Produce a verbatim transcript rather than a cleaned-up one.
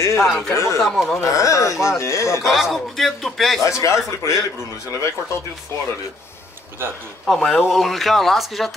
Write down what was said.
Ah, não quero botar a mão não, meu irmão. Tá com a- com a Coloca o dedo do pé. Dá esse garfo ali pra ele, Bruno. Ele vai cortar o dedo fora ali. Cuidado. Ó, mas eu, eu arranquei uma lasca e já tá.